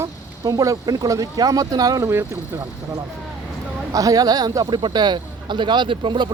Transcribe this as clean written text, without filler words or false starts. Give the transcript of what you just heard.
பொம்பளை பெண் குழந்தை கியாமத்தினால உயர்த்தி கொடுத்துருக்காங்க ஸல்லல்லாஹு அலைஹி வஸல்லம். ஆகையால் அந்த அப்படிப்பட்ட அந்த காலத்து பொம்பளை.